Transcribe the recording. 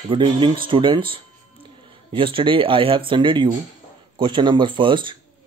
Good evening, students. Yesterday I have sent you question number first.